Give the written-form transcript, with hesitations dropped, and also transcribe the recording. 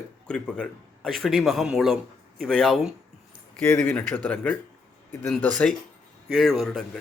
குறிப்புகள்: அஸ்வினி, மகம், மூலம் இவையாவும் கேதுவி நட்சத்திரங்கள். இதன் தசை 7 வருடங்கள்.